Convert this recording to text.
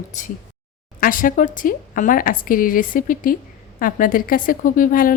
আশা করছি আমার আজকের এই রেসিপিটি আপনাদের কাছে খুবই ভালো।